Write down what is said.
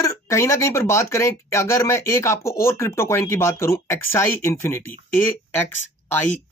कहीं ना कहीं पर बात करें, अगर मैं एक आपको और क्रिप्टो कॉइन की बात करूं, XI infinity, AXIE।